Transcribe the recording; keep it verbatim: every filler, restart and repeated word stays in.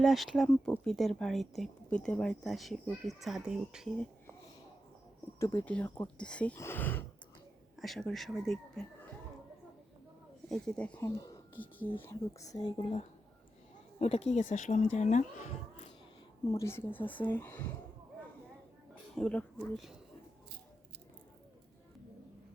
আসলাম পুপিদের বাড়িতে। পুপিদের বাড়িতে আসি, পুপির ছাদে উঠিয়ে একটু ভিডিও করতেছি, আশা করি সবাই দেখবেন। এই যে দেখেন কি কি ঢুকছে এগুলো। এটা কি গাছ আসলে আমি জানি না। মরিচ গাছ আছে, এগুলো ফুল।